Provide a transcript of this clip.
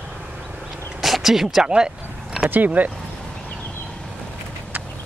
Chim trắng đấy, cá chim đấy.